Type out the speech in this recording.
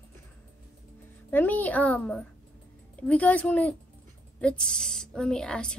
Let me, if you guys want to, let me ask.